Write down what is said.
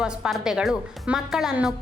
ಸ್ಪರ್ಧೆಗಳು ಮಕ್ಕಳನ್ನು.